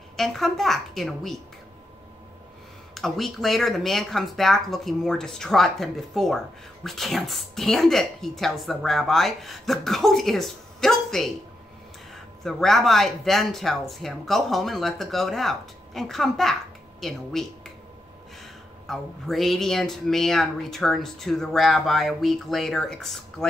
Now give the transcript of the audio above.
and come back in a week." A week later, the man comes back looking more distraught than before. "We can't stand it," he tells the rabbi. "The goat is filthy." The rabbi then tells him, "Go home and let the goat out and come back in a week." A radiant man returns to the rabbi a week later, exclaiming,